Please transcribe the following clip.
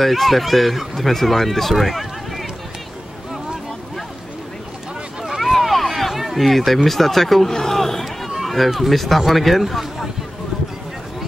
It's left their defensive line in disarray. They've missed that tackle. They've missed that one again.